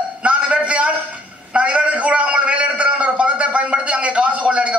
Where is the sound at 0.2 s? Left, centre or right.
Right.